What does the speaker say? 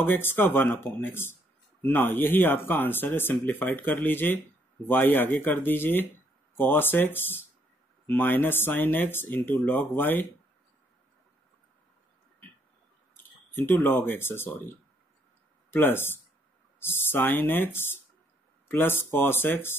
X का 1 upon x. ना यही आपका आंसर है। सिंप्लीफाइड कर लीजिए, y आगे कर दीजिए, cos x minus sine x into log y into log x sorry, plus sine x plus cos x।